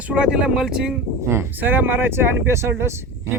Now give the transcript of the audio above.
सुरुवातीला मल्चिंग, सऱ्या मारायचं आणि बेसल डोस ही.